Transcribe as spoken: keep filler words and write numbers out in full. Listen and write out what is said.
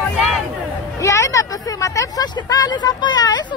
E ainda por cima tem pessoas que estão a lhes apoiar, isso.